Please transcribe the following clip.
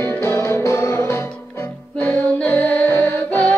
The world will never.